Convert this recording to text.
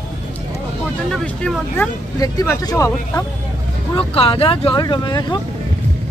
প্রচন্ড বৃষ্টির মধ্যে দেখতে পাচ্ছ সব অবস্থা, পুরো কাদা জল জমে গেছে।